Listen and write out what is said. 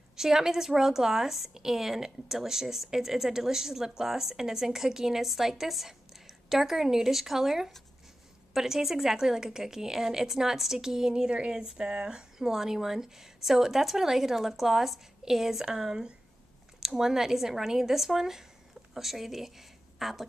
She got me this Royal Gloss in Delicious. It's a delicious lip gloss, and it's in cookie, and it's like this darker nudish color, but it tastes exactly like a cookie, and it's not sticky, neither is the Milani one. So that's what I like in a lip gloss, is one that isn't runny. This one, I'll show you the applicator.